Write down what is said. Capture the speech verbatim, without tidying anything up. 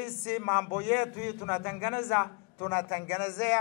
Sisi mambo yetu hii tunatengeneza tunatengenezea.